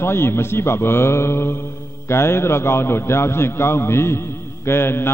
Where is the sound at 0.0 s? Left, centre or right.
Left.